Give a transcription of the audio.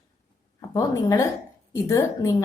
അപ്പോൾ നിങ്ങൾ ഇത്.